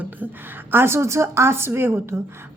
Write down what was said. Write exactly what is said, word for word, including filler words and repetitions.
होतं. आसूचं आसवे होतं.